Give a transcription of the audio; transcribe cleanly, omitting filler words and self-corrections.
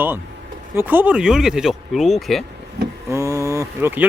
이 커버를 열게 되죠. 이렇게.